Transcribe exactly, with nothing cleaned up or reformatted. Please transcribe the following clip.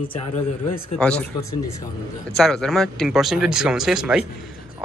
चार हजार हो, यसको दस पर्सेन्ट डिस्काउन्ट हुन्छ। चार हजारमा ten percent discount छ यसमा है।